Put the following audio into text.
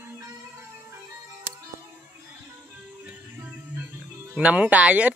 Năm ngón tay với ít.